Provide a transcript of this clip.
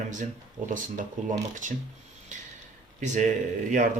Odasında kullanmak için bize yardım.